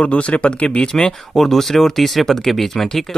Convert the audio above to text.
और दूसरे पद के बीच में और दूसरे और तीसरे पद के बीच में, ठीक है। तो